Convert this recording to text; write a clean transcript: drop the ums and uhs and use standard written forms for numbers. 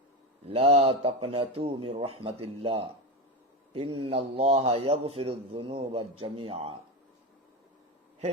লা তাকনাতু মির রাহমাতিল্লাহ ইন্নাল্লাহা ইয়াগফিরুয যুনুবা জামিআ। হে